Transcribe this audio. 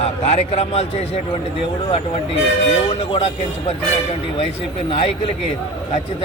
కార్యక్రమాలు చేసేటువంటి దేవుడు. అటువంటి దేవుణ్ణి కూడా కించపరిచినటువంటి వైసీపీ నాయకులకి ఖచ్చితంగా.